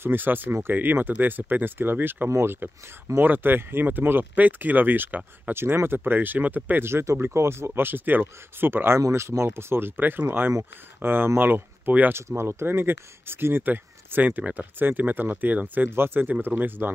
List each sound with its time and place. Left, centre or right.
0.0 s speech: right
0.7 s speech: right
2.2 s speech: right
6.8 s speech: right
9.1 s speech: right
12.1 s speech: right